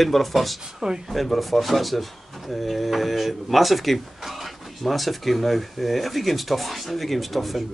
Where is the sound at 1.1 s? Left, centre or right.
Centre.